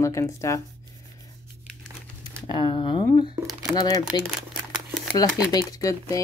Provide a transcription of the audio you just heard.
Looking stuff. Another big fluffy baked good thing.